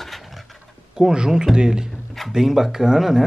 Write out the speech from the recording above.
O conjunto dele, bem bacana, né?